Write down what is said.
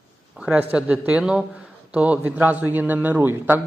Хрестять дитину, то відразу її не мирують. Так.